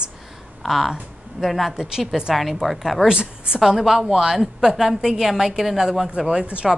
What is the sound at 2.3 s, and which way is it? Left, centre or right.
Speech, centre.